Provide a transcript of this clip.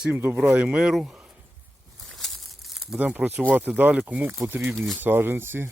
Всім добра і миру. Будемо працювати далі, кому потрібні саджанці.